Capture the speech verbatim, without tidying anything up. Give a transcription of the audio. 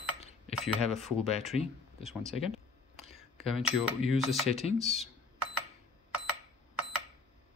If you have a full battery, just one second. Go into your user settings.